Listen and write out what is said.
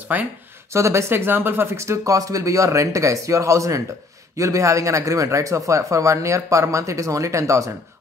Fine. So the best example for fixed cost will be your rent, guys, your house rent. You will be having an agreement, right? So for 1 year per month, it is only 10,000.